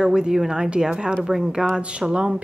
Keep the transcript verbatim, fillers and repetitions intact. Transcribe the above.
With you an idea of how to bring God's shalom.